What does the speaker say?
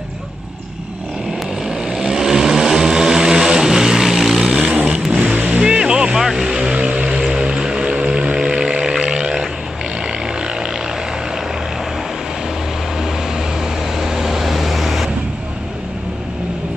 Ih, errou a marca.